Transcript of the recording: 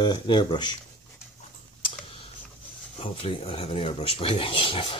an airbrush. Hopefully I'll have an airbrush by then.